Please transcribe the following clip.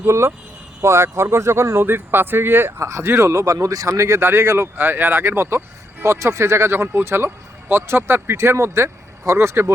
করলো? খরগোশ যখন নদীর পাশে গিয়ে হাজির হলো বা নদীর সামনে গিয়ে দাঁড়িয়ে গেল এর আগের মতো, কচ্ছপ সেই জায়গায় যখন পৌঁছালো, কচ্ছপ তার পিঠের মধ্যে খরগোশকে।